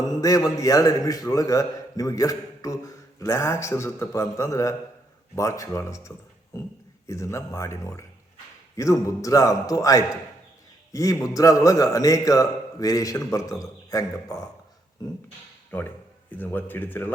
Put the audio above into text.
ಒಂದೇ ಒಂದು 2 ನಿಮಿಷದೊಳಗೆ ನಿಮಗೆ ಎಷ್ಟು ರಿಲ್ಯಾಕ್ಸ್ ಅನಿಸುತ್ತಪ್ಪ ಅಂತಂದ್ರೆ ಭಾಳ ಚಲೋ ಅನ್ನಿಸ್ತದೆ. ಇದನ್ನು ಮಾಡಿ ನೋಡಿರಿ. ಇದು ಮುದ್ರಾ ಅಂತೂ ಆಯಿತು. ಈ ಮುದ್ರಾದೊಳಗೆ ಅನೇಕ ವೇರಿಯೇಷನ್ ಬರ್ತದೆ. ಹೆಂಗಪ್ಪ? ನೋಡಿ, ಇದನ್ನು ಒತ್ತಿ ಹಿಡಿತಿರಲ್ಲ.